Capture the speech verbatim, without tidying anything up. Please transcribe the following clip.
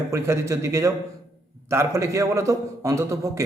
পরীক্ষা দিচ্ছ, দিকে যাও। তার ফলে কী হবে বলো তো? অন্তত পক্ষে।